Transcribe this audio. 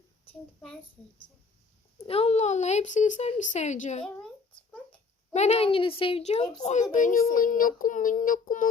Çünkü ben seveceğim. Allah Allah, hepsini sen mi seveceksin? Evet bak. Ben hangini seveceğim? Ay Hepsi de beni benim seviyor. minnokum minnokum.